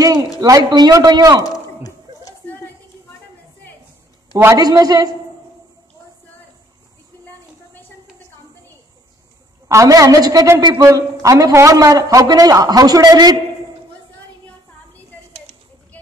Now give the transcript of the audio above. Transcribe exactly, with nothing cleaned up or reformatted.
Like tuyo tuyo. Oh, sir, I think you got a message. What is message? Oh, sir, it will learn information from the company. I'm an uneducated people. I'm a farmer. How can I? How should I read? Oh, sir, in your family there is education.